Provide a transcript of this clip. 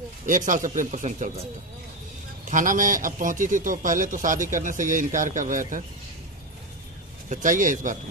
एक साल से प्रेम प्रसंग चल रहा था। थाना में अब पहुंची थी तो पहले तो शादी करने से ये इनकार कर रहे थे, सच्चाई है इस बात में?